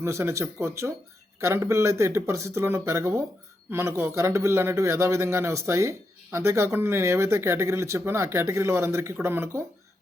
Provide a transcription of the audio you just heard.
News అని చెప్పుకోవచ్చు. Current బిల్లులు అయితే ఎట్టి పరిస్థితుల్లోనూ పెరగవు. మనకు కరెంటు బిల్లు అనేటివి యథావిధంగానే వస్తాయి. అంతేకాకుండా నేను ఏవైతే కేటగిరీలు చెప్పానో ఆ కేటగిరీల వారందరికీ కూడా మనకు